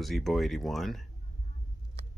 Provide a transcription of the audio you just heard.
Zebo81.